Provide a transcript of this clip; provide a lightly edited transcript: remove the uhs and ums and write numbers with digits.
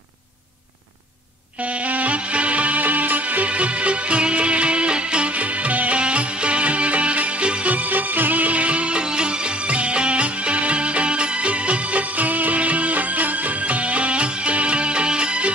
(no speech)